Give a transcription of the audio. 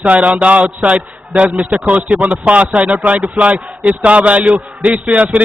Side on the outside, there's Mr. Kostip on the far side now trying to fly is Star Value. These three are.